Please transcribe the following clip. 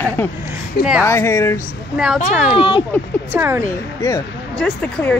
Now, Bye, haters. Now, Tony. Yeah. Just to clear